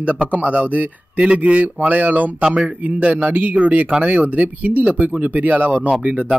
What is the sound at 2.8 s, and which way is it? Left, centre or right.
Speech, right.